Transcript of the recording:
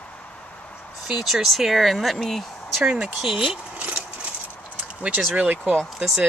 Features here, and let me turn the key, which is really cool.